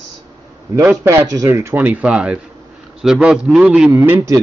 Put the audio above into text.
And those patches are to 25. So they're both newly minted